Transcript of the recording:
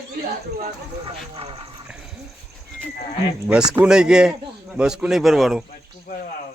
બસકું નહીં કે બસકું નહીં ભરવાનું.